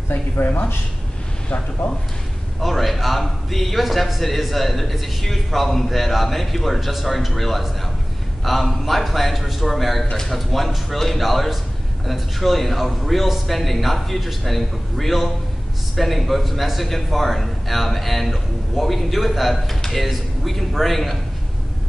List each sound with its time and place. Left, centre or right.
0.1 s a man's voice: left
2.6 s a man's voice: centre